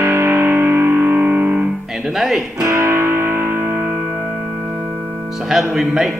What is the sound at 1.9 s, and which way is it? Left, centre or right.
Speech, centre.